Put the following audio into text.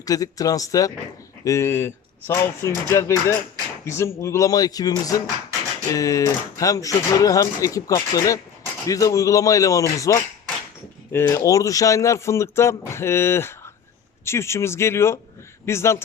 Yükledik transite. Sağ olsun Yücel Bey de bizim uygulama ekibimizin hem şoförü hem ekip kaptanı, bir de uygulama elemanımız var. Ordu Şahinler Fındık'ta çiftçimiz geliyor. Bizden